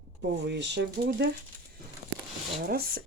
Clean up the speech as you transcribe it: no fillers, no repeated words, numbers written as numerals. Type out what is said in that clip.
Повише буде. Зараз.